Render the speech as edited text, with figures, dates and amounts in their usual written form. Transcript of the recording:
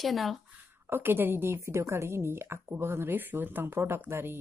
Channel. Oke, jadi di video kali ini aku bakal review tentang produk dari